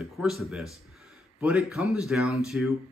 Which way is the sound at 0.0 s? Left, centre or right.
Centre.